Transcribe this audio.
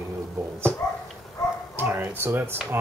Those bolts. Alright, so that's